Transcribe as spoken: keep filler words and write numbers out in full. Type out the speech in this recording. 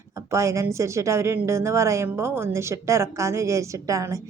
അപ്പോൾ അതിനനുസരിച്ചിട്ട് അവരുണ്ടെന്ന് പറയുമ്പോൾ ഒന്നിച്ചിട്ട് ഇറക്കാമെന്ന് വിചാരിച്ചിട്ടാണ്.